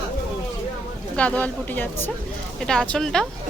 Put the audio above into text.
গাদোয়াল বুটি যাচ্ছে। এটা আঁচলটা।